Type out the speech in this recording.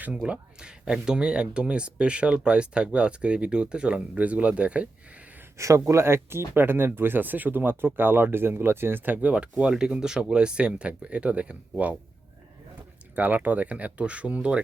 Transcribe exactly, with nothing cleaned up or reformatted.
কালেকশনগুলো একদমই একদমই স্পেশাল প্রাইস থাকবে আজকের এই ভিডিওতে। চলেন ড্রেসগুলো দেখাই। সবগুলো একই প্যাটার্নের ড্রেস আছে, শুধুমাত্র কালার ডিজাইনগুলো চেঞ্জ থাকবে, বাট কোয়ালিটি কিন্তু সবগুলাই সেম থাকবে। এটা দেখেন, ওয়াও, কালারটা দেখেন এত সুন্দর।